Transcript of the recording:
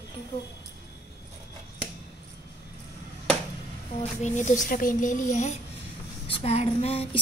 और मैंने दूसरा पेन ले लिया है स्पाइडरमैन।